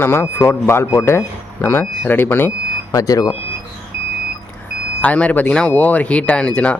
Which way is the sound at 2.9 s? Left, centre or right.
Left.